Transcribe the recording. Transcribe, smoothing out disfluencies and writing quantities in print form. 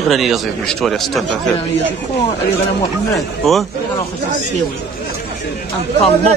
Ɣran yaziḍ mec twariɣ 36. Iɣra Muḥemmed. Wah? Iɣra xas nessiwel.